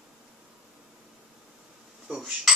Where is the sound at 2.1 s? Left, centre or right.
Centre.